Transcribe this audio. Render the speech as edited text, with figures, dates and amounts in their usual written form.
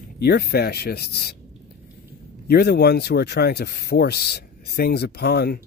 You're fascists. You're the ones who are trying to force things upon